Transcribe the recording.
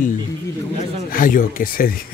Ay, yo qué sé.